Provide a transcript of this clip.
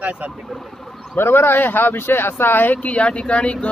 काय साध्य करता? बरोबर आहे. हा विषय असा आहे की या ठिकाणी.